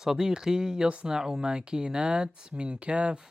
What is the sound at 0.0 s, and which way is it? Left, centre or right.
Speech, centre.